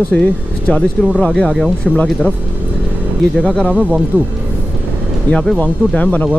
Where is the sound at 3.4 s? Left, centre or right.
Left.